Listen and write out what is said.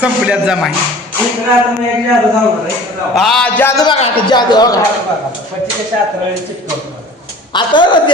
संपल्यात जमाय. इकडं आता मी एक जादू धावणार आहे, इकडं जाऊ. हा, जादू बघा आता, जादू बघा. जादू बघा आता. पट्टी कशा हाताळी चिटकवतो. आता.